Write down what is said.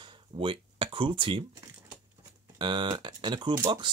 With a cool team and a cool box.